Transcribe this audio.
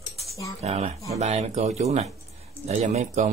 Dạ. Rồi nè, bye bye mấy cô chú nè. Để cho mấy con.